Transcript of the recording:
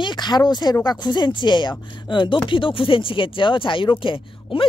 가로 세로가 9cm예요. 높이도 9cm겠죠. 자, 이렇게. 어머,